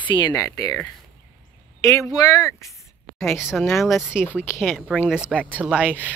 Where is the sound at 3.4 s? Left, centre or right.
Centre.